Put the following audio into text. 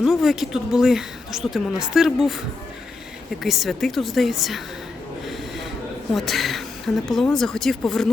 Які тут були, ну, що тут і монастир був, якийсь святий тут, здається. От. А Наполеон захотів повернути.